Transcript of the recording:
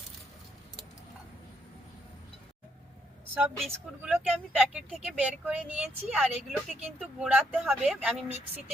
সব বিস্কুটগুলোকে আমি প্যাকেট থেকে বের করে নিয়েছি, আর এগুলোকে কিন্তু গুঁড়াতে হবে। আমি মিক্সিতে।